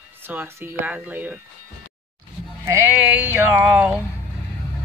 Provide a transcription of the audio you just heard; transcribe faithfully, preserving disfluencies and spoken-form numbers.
So I see you guys later. Hey y'all.